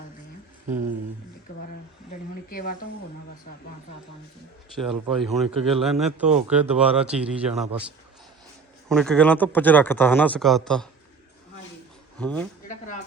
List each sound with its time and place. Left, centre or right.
2.5 s speech: left
4.9 s speech: centre
8.9 s speech: centre
12.2 s speech: centre